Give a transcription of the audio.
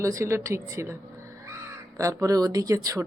ছিল ঠিক ছিল। তারপরে ওদিকে ছোট।